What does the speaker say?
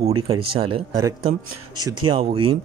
കൂടി കഴിച്ചാൽ രക്തം ശുദ്ധിയാവുകയും.